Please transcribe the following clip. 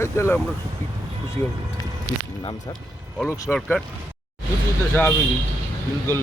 তাহলে আমরা সত্যি খুশি হব। নাম স্যার? অলোক সরকার। খুশি তো স্বাভাবিক।